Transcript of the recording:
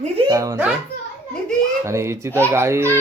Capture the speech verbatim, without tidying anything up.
काय म्हणतो? आणि हिची तर गाई.